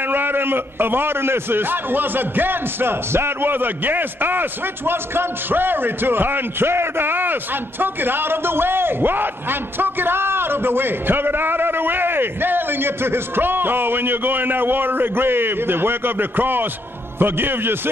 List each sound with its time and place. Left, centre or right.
0.0 s a man's voice: right